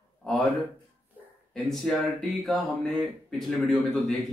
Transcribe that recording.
और NCERT का हमने पिछले वीडियो में तो देख।